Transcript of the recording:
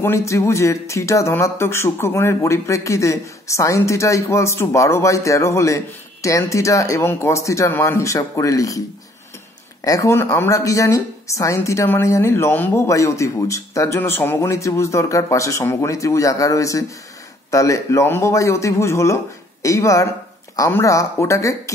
সমকোণী ত্রিভুজের থিটা ধনাত্মক সূক্ষ্মকোণের পরিপ্রেক্ষিতে sine theta equals to 12/13 হলে ট্যান থিটা এবং কস থিটার মান হিসাব করে লিখি। এখন আমরা কি জানি? সাইন থিটা মানে জানি লম্ব বাই অতিভুজ, তার জন্য সমকোণী ত্রিভুজ দরকার, পাশে সমকোণী ত্রিভুজ আঁকা রয়েছে, তাহলে লম্ব বাই অতিভুজ হলো। এইবার আমরা ওটাকে